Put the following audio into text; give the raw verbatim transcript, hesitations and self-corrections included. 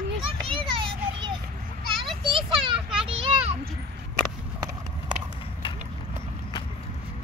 तेज आया करिए। तेज आया करिए।